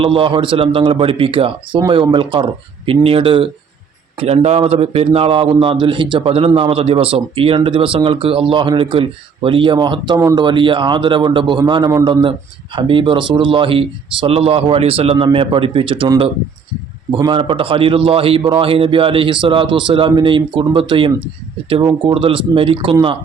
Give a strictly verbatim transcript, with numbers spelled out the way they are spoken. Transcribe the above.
സല്ലല്ലാഹു അലൈഹി വസല്ലം തങ്ങൾ പഠിപ്പിക്കുക. സുമ്മ യൗമുൽ ഖർ, പിന്നീട് രണ്ടാമത്തെ പെരുന്നാളാകുന്ന ദുൽഹിജ്ജ പതിനൊന്നാമത്തെ ദിവസം. ഈ രണ്ട് ദിവസങ്ങൾക്ക് അള്ളാഹുവിനടുക്കൽ വലിയ മഹത്വമുണ്ട്, വലിയ ആദരവുണ്ട്, ബഹുമാനമുണ്ടെന്ന് ഹബീബ് റസൂലുള്ളാഹി സ്വല്ലല്ലാഹു അലൈഹി വസല്ലം നമ്മെ പഠിപ്പിച്ചിട്ടുണ്ട്. ബഹുമാനപ്പെട്ട ഖലീലുല്ലാഹി ഇബ്രാഹിം നബി അലൈഹി സ്വലാത്തു വസ്സലാമിനെയും കുടുംബത്തെയും ഏറ്റവും കൂടുതൽ സ്മരിക്കുന്ന.